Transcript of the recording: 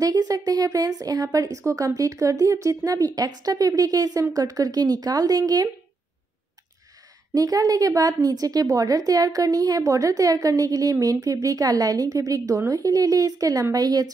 देख ही सकते हैं फ्रेंड्स, यहाँ पर इसको कंप्लीट कर दी। अब जितना भी एक्स्ट्रा फैब्रिक है इसे हम कट करके निकाल देंगे। निकालने के बाद नीचे के बॉर्डर तैयार करनी है। बॉर्डर तैयार करने के लिए मेन फैब्रिक और लाइनिंग फैब्रिक दोनों ही ले ली। इसके लंबाई है।